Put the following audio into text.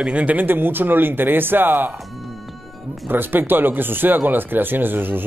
Evidentemente mucho no le interesa respecto a lo que suceda con las creaciones de sus